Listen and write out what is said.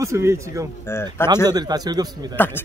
웃음이 지금 네, 남자들이 다 즐겁습니다.